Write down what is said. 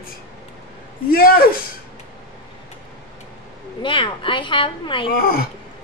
Yes! Now I have my.